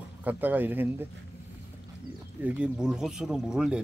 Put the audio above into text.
갔다가 이래 했는데 여기 물 호수로 물을.